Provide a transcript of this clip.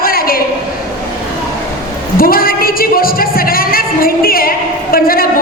लागेल. गुवाहाटीची गोष्ट सगळ्यांनाच माहिती आहे, पण जरा.